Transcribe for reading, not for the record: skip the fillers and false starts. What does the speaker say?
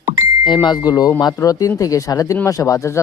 এই মাছগুলো মাত্র 3 থেকে 3.5 মাসে বাজারজাত।